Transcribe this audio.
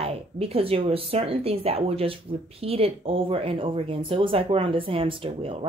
Because there were certain things that were just repeated over and over again. So it was like we're on this hamster wheel, right?